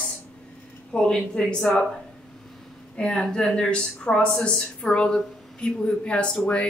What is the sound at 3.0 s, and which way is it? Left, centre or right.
A woman's voice, centre.